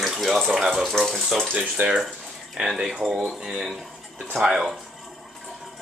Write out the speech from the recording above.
We also have a broken soap dish there and a hole in the tile.